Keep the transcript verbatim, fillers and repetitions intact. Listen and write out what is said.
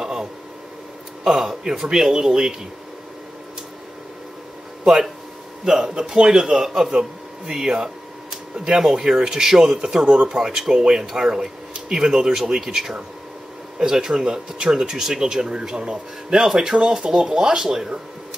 Uh, uh, you know, for being a little leaky. But the the point of the of the the uh, demo here is to show that the third order products go away entirely, even though there's a leakage term, as I turn the, turn the two signal generators on and off. Now, if I turn off the local oscillator,